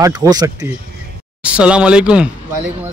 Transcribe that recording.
हो सकती है। अस्सलाम वालेकुम। वालेकुम।